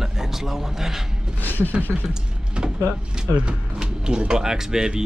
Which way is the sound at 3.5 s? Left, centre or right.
Right.